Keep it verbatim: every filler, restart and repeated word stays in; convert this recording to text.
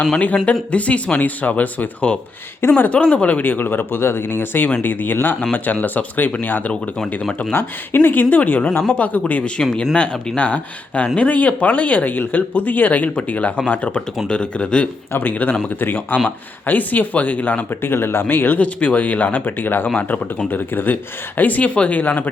நான் Manikandan. This is Mani's Travels with Hope. இது மாதிரி தொடர்ந்து பல வீடியோக்கள் வரப்போது. அதுக்கு நீங்கள் செய்ய வேண்டியது எல்லாம் நம்ம சேனலை சப்ஸ்கிரைப் பண்ணி ஆதரவு கொடுக்க வேண்டியது மட்டும்தான். இன்றைக்கி இந்த வீடியோவில் நம்ம பார்க்கக்கூடிய விஷயம் என்ன அப்படின்னா, அஹ், நிறைய பழைய ரயில்கள் புதிய ரயில் பெட்டிகளாக மாற்றப்பட்டு கொண்டு இருக்கிறது அப்படிங்கிறது நமக்கு தெரியும். ஆமாம், ஐசிஎஃப் வகையிலான பெட்டிகள் எல்லாமே எல்ஹெச்பி வகையிலான பெட்டிகளாக மாற்றப்பட்டு கொண்டு இருக்கிறது. ஐசிஎஃப் வகையிலான.